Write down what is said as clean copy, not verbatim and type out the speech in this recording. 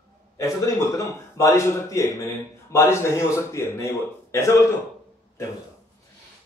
ऐसा तो नहीं बोलते ना, बारिश हो सकती है, it may rain, बारिश नहीं हो सकती है, नहीं बोल, ऐसे बोलते हो? देखो।